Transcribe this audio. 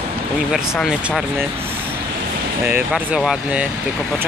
Uniwersalny, czarny, bardzo ładny, tylko poczekaj.